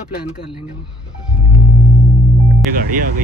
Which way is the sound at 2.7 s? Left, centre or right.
Right.